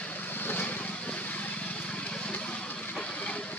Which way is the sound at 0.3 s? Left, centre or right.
Left.